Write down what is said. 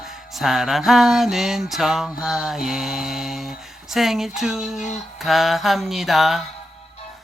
사랑하는 정하의 생일 축하합니다.